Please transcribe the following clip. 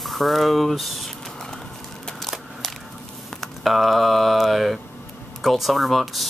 Crows. Gold Summoner Monks.